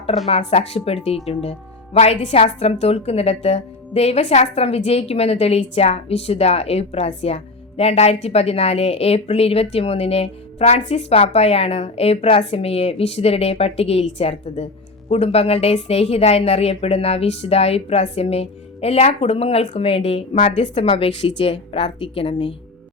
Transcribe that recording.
ഡോക്ടർമാർ സാക്ഷ്യപ്പെടുത്തിയിട്ടുണ്ട്. വൈദ്യശാസ്ത്രം തോൽക്കുന്നിടത്ത് ദൈവശാസ്ത്രം വിജയിക്കുമെന്ന് തെളിയിച്ച വിശുദ്ധ എവുപ്രാസ്യ. 2014 ഏപ്രിൽ 23-ന് ഫ്രാൻസിസ് പാപ്പായാണ് എവുപ്രാസ്യമ്മയെ വിശുദ്ധരുടെ പട്ടികയിൽ ചേർത്തത്. കുടുംബങ്ങളുടെ സ്നേഹിത എന്നറിയപ്പെടുന്ന വിശുദ്ധ എവുപ്രാസ്യമ്മ എല്ലാ കുടുംബങ്ങൾക്കും വേണ്ടി മാധ്യസ്ഥം അപേക്ഷിച്ച് പ്രാർത്ഥിക്കണമേ.